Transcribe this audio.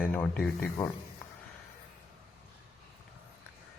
Not കിട്ടിക്കോളും.